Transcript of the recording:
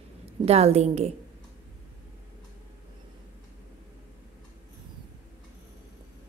डाल देंगे।